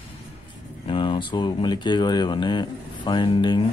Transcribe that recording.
सो मैले के गरेँ भने फाइन्डिङ।